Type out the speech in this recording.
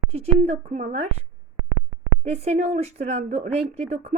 Cicim dokumalar deseni oluşturan renkli dokuma.